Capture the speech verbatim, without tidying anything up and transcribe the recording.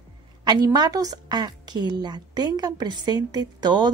Animarlos a que la tengan presente todo.